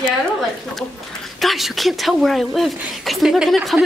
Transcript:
Yeah, I don't like no. Guys, you can't tell where I live because then they're gonna come.